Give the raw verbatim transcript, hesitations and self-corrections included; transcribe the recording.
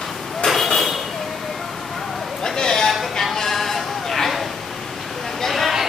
Lấy cái cái khăn vải.